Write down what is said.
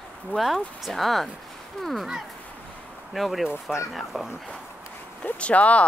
Well done. Nobody will find that bone. Good job.